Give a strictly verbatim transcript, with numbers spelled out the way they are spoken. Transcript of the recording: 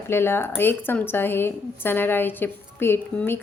आपल्याला एक चमचा हे चणा डाळीचे पीठ मिक्स.